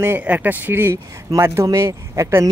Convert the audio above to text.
একটা সিঁড়ি মাধ্যমে একটা।